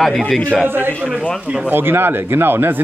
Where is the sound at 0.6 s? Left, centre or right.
Right.